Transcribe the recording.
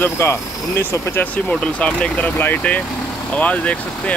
का 1985 मॉडल, सामने की तरफ लाइट है, आवाज़ देख सकते हैं।